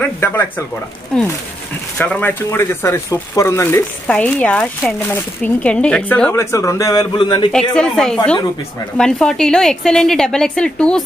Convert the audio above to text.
Double XL కూడా. Colour matching కూడా ఈసారి సూపర్ ఉందండి. Sky, ash and మనకి pink and XL, double XL రెండు అవైలబుల్ ఉందండి. XL size rupees madam. 140లో XL and double XL two.